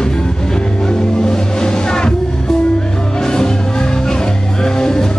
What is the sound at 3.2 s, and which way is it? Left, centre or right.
Music, centre.